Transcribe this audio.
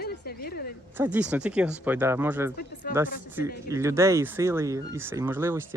Вірили. Це дійсно тільки Господь, да, може дасть і людей, і сили, і все, і можливості.